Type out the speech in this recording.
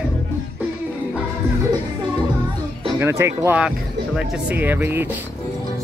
I'm gonna take a walk to let you see every each.